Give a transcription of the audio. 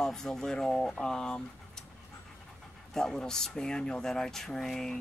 The little, that little spaniel that I trained.